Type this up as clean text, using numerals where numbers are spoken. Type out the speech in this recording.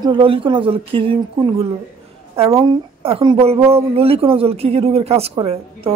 Luliconazole cream কোনগুলো, এবং এখন বলবো লুলিকোনাজল কী কী রোগের কাজ করে। তো